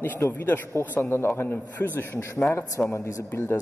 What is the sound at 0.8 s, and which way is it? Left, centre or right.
A man's voice, left.